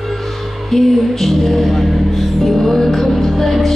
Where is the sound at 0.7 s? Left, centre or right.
Centre.